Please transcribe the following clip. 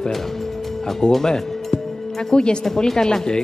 Ακούγομαι; Ακούγεστε πολύ καλά. Okay.